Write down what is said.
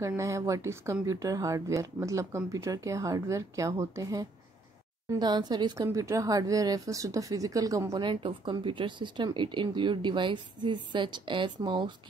करना है what is computer hardware, मतलब computer के hardware क्या होते हैं। The answer is computer hardware refers to the physical component of computer system. It includes devices such as mouse,